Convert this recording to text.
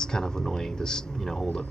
It's kind of annoying. Just, you know, hold it.